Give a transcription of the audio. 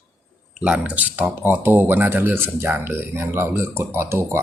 Run กับ Stop Auto ก็น่าจะเลือกสัญญาณเลยงั้นเราเลือกกด Auto ก่อน